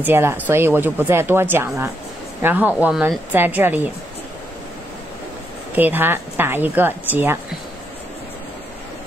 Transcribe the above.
解了，所以我就不再多讲了。然后我们在这里给它打一个结。